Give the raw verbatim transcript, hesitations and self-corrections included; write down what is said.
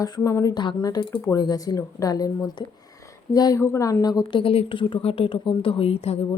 সময় আমার ওই ঢাকনাটা একটু পড়ে গেছিলো ডালের মধ্যে। যাই হোক, রান্না করতে গেলে একটু ছোটোখাটো এরকম তো হয়েই থাকে।